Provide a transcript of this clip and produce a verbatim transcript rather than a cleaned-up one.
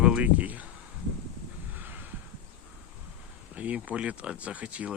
Великий. А їм політати захотілося.